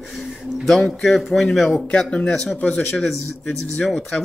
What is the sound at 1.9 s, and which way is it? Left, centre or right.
Speech, centre.